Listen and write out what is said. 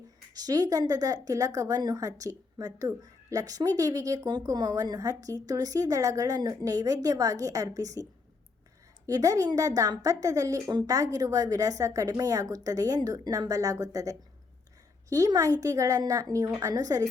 ಶ್ರೀಗಂಧದ ತಿಲಕವನ್ನು ಹಚ್ಚಿ ಮತ್ತು ಲಕ್ಷ್ಮೀದೇವಿಗೆ ಕುಂಕುಮವನ್ನು ಹಚ್ಚಿ ತುಳಸಿ ದಳಗಳನ್ನು ನೈವೇದ್ಯವಾಗಿ ಅರ್ಪಿಸಿ. ಇದರಿಂದ ದಾಂಪತ್ಯದಲ್ಲಿ ಉಂಟಾಗಿರುವ ವಿರಸ ಕಡಿಮೆಯಾಗುತ್ತದೆ ಎಂದು ನಂಬಲಾಗುತ್ತದೆ. ಈ ಮಾಹಿತಿಗಳನ್ನು ನೀವು ಅನುಸರಿಸಿ.